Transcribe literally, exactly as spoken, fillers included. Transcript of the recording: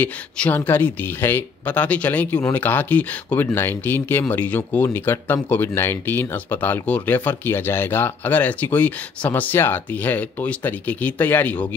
जानकारी दी है। बताते चलें कि उन्होंने कहा कि कोविड नाइन्टीन के मरीजों को निकटतम कोविड नाइन्टीन अस्पताल को रेफर किया जाएगा। अगर ऐसी कोई समस्या आती है तो इस तरीके की तैयारी होगी।